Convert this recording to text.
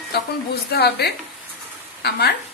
তখন বুঝতে হবে আমার।